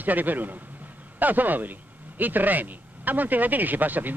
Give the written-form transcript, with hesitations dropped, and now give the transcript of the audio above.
Per uno. Automobili, i treni. A Montecatini ci passa più.